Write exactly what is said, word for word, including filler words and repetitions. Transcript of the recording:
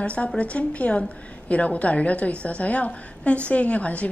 사브르 챔피언이라고도 알려져 있어서요. 펜싱에 관심.